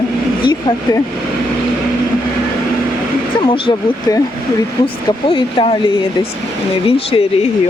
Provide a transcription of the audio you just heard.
Їхати. Це може бути відпустка по Італії, десь в інший регіон.